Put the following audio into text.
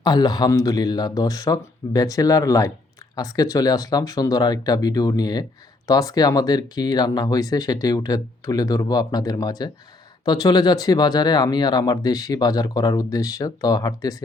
আলহামদুলিল্লাহ দর্শক, bachelor life আজকে চলে আসলাম সুন্দর আরেকটা ভিডিও নিয়ে। তো আজকে আমাদের কি রান্না হয়েছে সেটাই উঠে তুলে ধরবো আপনাদের মাঝে। তো চলে যাচ্ছি বাজারে, আমি আর আমার দেশি বাজার করার উদ্দেশ্যে। তো হাঁটতেছি।